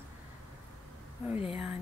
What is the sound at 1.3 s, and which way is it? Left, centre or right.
Speech, centre.